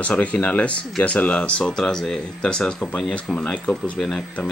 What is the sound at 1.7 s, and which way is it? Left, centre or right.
Speech, centre.